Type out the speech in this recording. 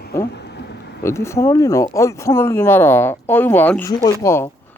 어? 어디 손 올리노? 어이, 손 올리지 마라. 어이, 뭐 안 치고 이거.